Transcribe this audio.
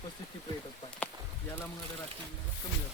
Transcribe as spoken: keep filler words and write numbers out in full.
पस्तीस टिपरे येतात पाय. याला मग आता रात्री कमी जातात.